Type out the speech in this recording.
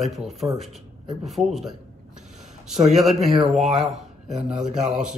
April 1st, April Fool's Day. So yeah, they've been here a while, and the guy lost